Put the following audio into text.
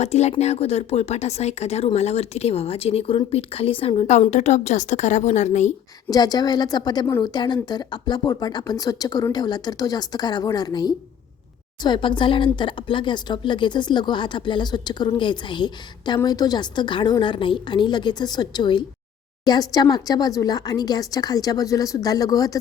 चपाती लाटण्या अगोदर पोळपाट असा एखाद्या रुमालावरती ठेवावा, जेणेकरून पीठ खाली सांडून काउंटर टॉप जास्त खराब होणार नाही. ज्या ज्या वेळेला चपात्या बनवू त्यानंतर आपला पोळपाट आपण स्वच्छ करून ठेवला तर तो जास्त खराब होणार नाही. स्वयंपाक झाल्यानंतर आपला गॅसटॉप लगेचच लगो हात आपल्याला स्वच्छ करून घ्यायचा आहे, त्यामुळे तो जास्त घाण होणार नाही आणि लगेचच स्वच्छ होईल. गॅसच्या मागच्या बाजूला आणि गॅसच्या खालच्या बाजूला सुद्धा लगोहात.